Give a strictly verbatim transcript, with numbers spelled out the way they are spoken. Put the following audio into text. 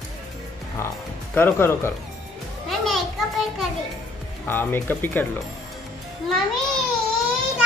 हाँ करो करो करो। मैं मेकअप ही करी। हाँ मेकअप ही कर लो। मम्मी।